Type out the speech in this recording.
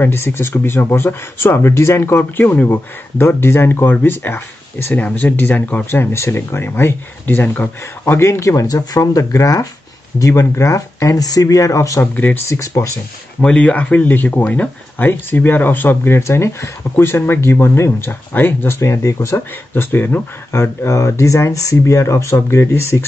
26 यसको बिचमा पर्छ। सो हाम्रो डिजाइन कर्भ के हुने भयो? The design curve is F. यसैले हामीले चाहिँ डिजाइन कर्भ चाहिँ हामीले सेलेक्ट गऱ्यौँ है। Design curve again के भन्छ, from the graph, given graph and CBR of subgrade 6%। मैले यो आफैले लेखेको होइन है, CBR of subgrade चाहिँ नि क्वेसनमा गिभन नै हुन्छ है। जस्तो यहाँ दिएको छ, जस्तो हेर्नु, design CBR of subgrade is 6।